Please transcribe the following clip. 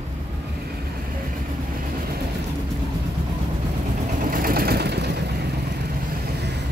(no speech)